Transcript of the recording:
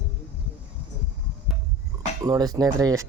ನೋಡಿ ಸ್ನೇಹಿತರೆ, ಎಷ್ಟು.